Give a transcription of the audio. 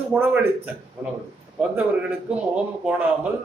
உணவளித்தல். வந்தவர்களுக்கு முகம் கோணாமல்.